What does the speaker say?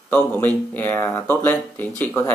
Tôm của mình thì tốt lên thì anh chị có thể.